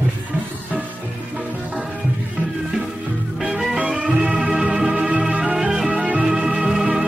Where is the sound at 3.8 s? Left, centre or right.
Centre.